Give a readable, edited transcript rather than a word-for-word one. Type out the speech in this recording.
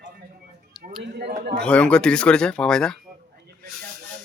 ভয়ঙ্কর 30 করেছে পাপাইদা।